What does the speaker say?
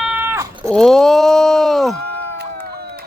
오!